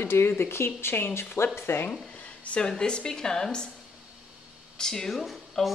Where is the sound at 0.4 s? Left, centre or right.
Left.